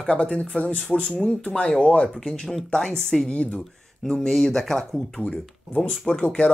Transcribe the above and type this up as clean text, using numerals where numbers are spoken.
Acaba tendo que fazer um esforço muito maior, porque a gente não está inserido no meio daquela cultura. Vamos supor que eu quero